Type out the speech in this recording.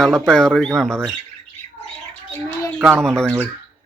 അയാളുടെ പേരിരിക്കണുണ്ടോ? അതെ, കാണുന്നുണ്ടോ നിങ്ങൾ?